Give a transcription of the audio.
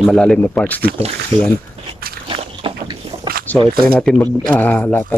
Malalim na parts dito. Ayan. So, i-try natin maglatag.